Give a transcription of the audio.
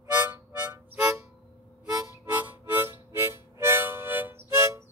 (no speech)